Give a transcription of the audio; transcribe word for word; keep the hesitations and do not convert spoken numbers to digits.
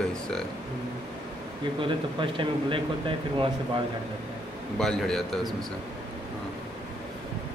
हिस्सा है। ये पहले तो first time black होता है, फिर वहाँ से बाल झड़ जाता है। बाल झड़ जाता है उसमें से। हाँ।